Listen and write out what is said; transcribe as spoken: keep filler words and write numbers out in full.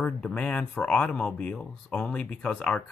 Demand for automobiles only because our